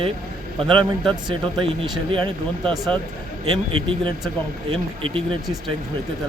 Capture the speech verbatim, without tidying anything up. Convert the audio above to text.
पंधरा मिनटात सेट होतं इनिशियली आणि दोन तासात M eighty ग्रेडचं conc M eighty ग्रेडची strength मिळते त्याला.